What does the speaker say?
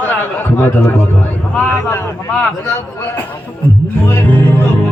ખમા તને બાપા.